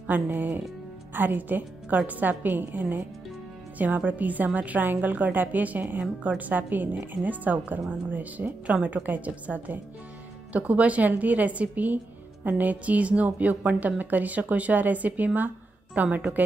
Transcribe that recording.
અને આ રીતે કટ્સ આપી એને, જેમ આપણે પીઝામાં ટ્રાયેંગલ કટ આપીએ છીએ એમ કટ્સ આપીને એને સર્વ કરવાનું રહેશે ટોમેટો કેચઅપ સાથે. તો ખૂબ જ હેલ્ધી રેસીપી અને ચીઝનો ઉપયોગ પણ તમે કરી શકો છો આ રેસીપીમાં. ટોમેટો.